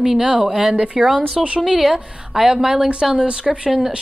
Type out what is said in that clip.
Me know. And if you're on social media, I have my links down in the description.